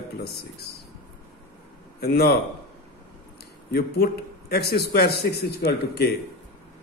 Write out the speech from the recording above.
Plus 6. And now you put x square 6 is equal to k.